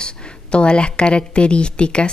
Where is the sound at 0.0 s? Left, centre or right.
Left.